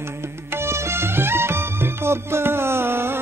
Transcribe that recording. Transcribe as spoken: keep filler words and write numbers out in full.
ඔබ.